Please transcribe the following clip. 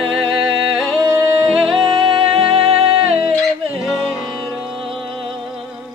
मेरा।